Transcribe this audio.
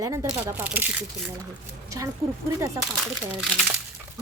त्यानंतर बघा पापड किती फुललेला आहे, छान कुरकुरीत असा पापड तयार झाला.